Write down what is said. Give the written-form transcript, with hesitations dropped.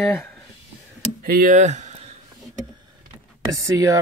هي السيارة.